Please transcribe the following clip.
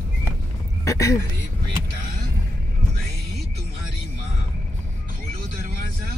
अरे बेटा, मैं ही तुम्हारी माँ, खोलो दरवाजा।